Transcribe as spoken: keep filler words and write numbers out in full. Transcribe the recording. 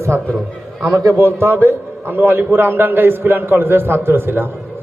ছাত্র। আমাকে বলতে হবে আমি অলিপুর আমডাঙ্গা স্কুল অ্যান্ড কলেজের ছাত্র ছিলাম।